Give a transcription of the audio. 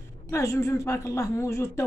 راه جمجم تبارك الله موجود.